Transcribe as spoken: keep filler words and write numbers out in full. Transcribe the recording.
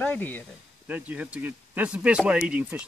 Radiated. That you have to get. That's the best way of eating fish.